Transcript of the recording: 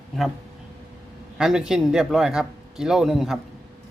ครับ หั่นเป็นชิ้นเรียบร้อยครับ กิโลหนึ่งครับ